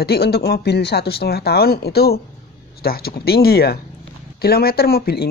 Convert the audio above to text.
Jadi untuk mobil 1,5 tahun itu sudah cukup tinggi ya. Kilometer mobil ini.